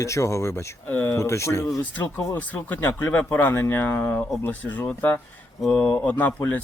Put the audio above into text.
Чого, вибач? Уточни. Стрілкотня, кульове поранення області живота, одна пуля.